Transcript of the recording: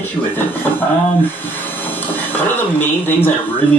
Issue with it. One of the main things I really